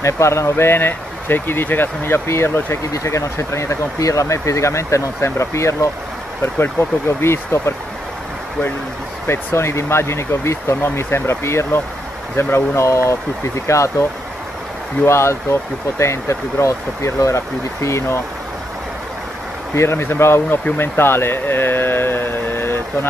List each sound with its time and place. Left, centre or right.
0.0 s speech: left
2.9 s speech: left
6.4 s speech: left
9.3 s speech: left
15.0 s speech: left
19.7 s speech: left
20.7 s carnatic music: left